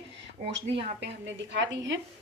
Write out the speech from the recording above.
औषधि यहाँ पे हमने दिखा दी है।